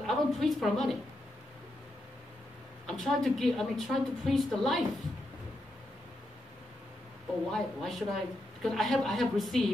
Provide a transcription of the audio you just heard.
I don't preach for money. I'm trying to give, I mean, trying to preach the life. But why should I? Because I have received.